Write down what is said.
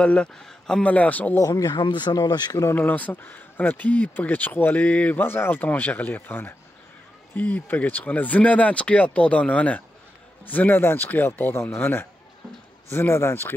Hammalar yaxshi. Allohimga hamd sanolar, shukronalar olsun. Mana tepaga chiqib olib, maza qilib tomosha qilyapti mana. Tepaga chiqib, mana zinadan chiqyapti odamlar mana. Zinadan chiqyapti odamlar mana. Zinadan chiqyapti.